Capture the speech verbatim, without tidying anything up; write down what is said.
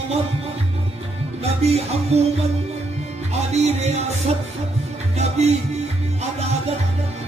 नबी हुकूमत, अली रियासत, नबी अदालत।